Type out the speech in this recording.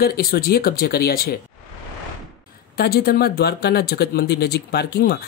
એસઓજીએ કબજે કર્યા છે. તાજેતરમાં દ્વારકાના જગત મંદિર નજીક પાર્કિંગમાં.